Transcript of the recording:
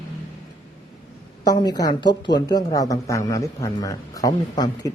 ต้องมีการทบทวนเรื่องราวต่างๆนาที่ผ่านมา เขามีความคิด